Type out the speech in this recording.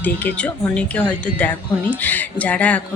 দেখেছো, অনেকে হয়তো দেখোনি। যারা এখন।